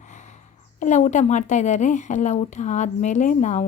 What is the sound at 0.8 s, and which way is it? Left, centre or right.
Speech, left.